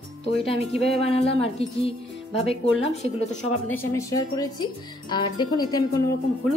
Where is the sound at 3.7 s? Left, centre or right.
Centre.